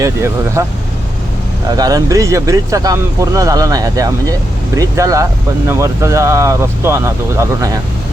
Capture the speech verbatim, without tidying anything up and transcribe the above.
हे बघा, कारण ब्रिज ब्रिजचं काम पूर्ण झालं नाही त्या, म्हणजे ब्रिज झाला पण वरचा जा रस्तो आहे ना तो झालो नाही.